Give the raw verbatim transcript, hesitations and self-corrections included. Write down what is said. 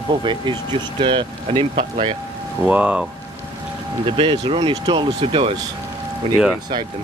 Above it is just uh, an impact layer. Wow. And the bays are only as tall as the doors when you Yeah. go inside them.